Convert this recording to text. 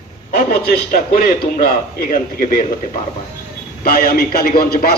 অপচেষ্টা করে তোমরা এখান থেকে বের হতে পারবা। তাই আমি কালীগঞ্জ।